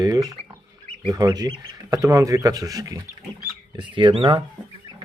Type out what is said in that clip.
Już wychodzi. A tu mam dwie kaczuszki. Jest jedna.